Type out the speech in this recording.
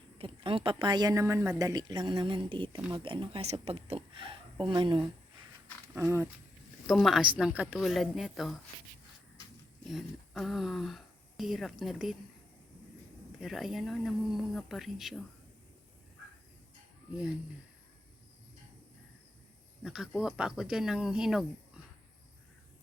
Ang papaya naman, madali lang naman dito mag ano, kaso pag umano, tumaas ng katulad nito. Yan. Hirap na din. Pero ayan o, namumunga pa rin siya. Yan. Nakakuha pa ako dyan ng hinog.